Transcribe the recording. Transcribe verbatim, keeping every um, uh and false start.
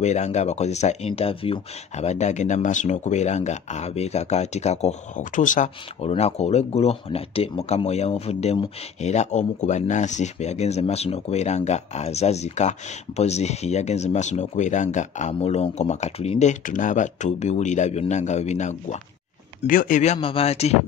Okubeera nga abakozesa interview, abadde agenda mu maaso n'okubeera nga abeekakaatikako okutuusa olunaku olw'eggulo nate Mukama we yamuvuddemu. Era omu ku bannansi be yagenze mu maaso n'okubeera nga azazika, mpozi yagenze mu maaso n'okubeera nga amulonkoma. Katulinde tunaaba tubiwulira byonna nga bwe binaggwa. Byo eby'amabaati.